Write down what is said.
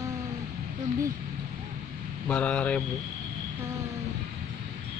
Lebih. Baraha ribu?